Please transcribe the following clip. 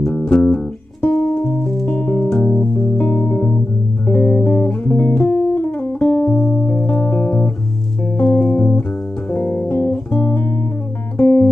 (no speech)